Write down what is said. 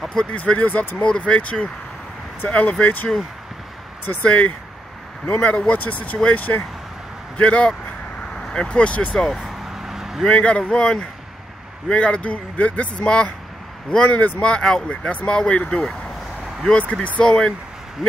I put these videos up to motivate you, to elevate you, to say, no matter what your situation, get up and push yourself. You ain't got to run. You ain't got to do, this is my, running is my outlet. That's my way to do it. Yours could be sewing,